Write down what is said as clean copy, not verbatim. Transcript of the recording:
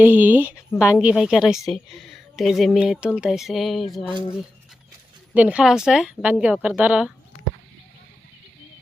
এই বাঙ্গি পাইকা রয়েছে। তো এই যে মেয়ে তুলতেছে, এই যে বাঙ্গি দিন খারাপ আছে, বাঙ্গি ওকর ধরো।